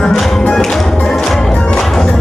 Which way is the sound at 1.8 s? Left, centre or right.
Centre.